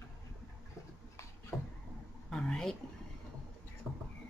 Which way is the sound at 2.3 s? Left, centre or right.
Centre.